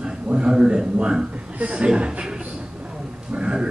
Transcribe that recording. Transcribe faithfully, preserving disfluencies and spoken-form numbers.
One hundred and one signatures. One hundred.